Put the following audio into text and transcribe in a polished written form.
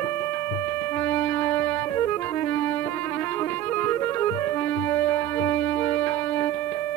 (no speech)